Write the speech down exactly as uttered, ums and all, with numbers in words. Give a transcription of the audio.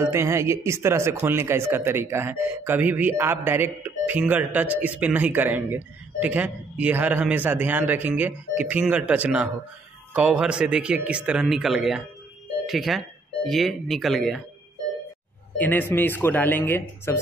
हैं। ये इस तरह से खोलने का इसका तरीका है। कभी भी आप direct finger touch इस पर नहीं करेंगे, ठीक है। ये हर हमेशा ध्यान रखेंगे कि फिंगर टच ना हो। कवर से देखिए किस तरह निकल गया, ठीक है, ये निकल गया। एन एस में इसको डालेंगे। सबसे।